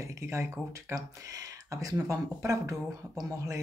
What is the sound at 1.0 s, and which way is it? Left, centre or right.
Speech, right.